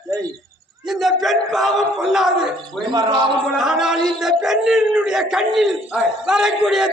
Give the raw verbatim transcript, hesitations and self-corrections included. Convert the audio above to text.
இந்த பெண் பாவம் பொல்லாது. ஆனால் இந்த பெண்ணினுடைய கண்ணில் வரக்கூடிய.